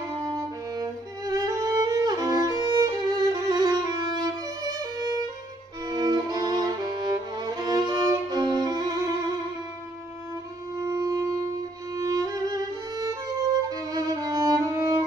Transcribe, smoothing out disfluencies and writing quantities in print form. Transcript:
(no speech)